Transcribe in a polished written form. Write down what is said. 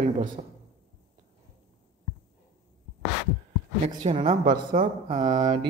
Bursa. Next என்னென்னா Bursa.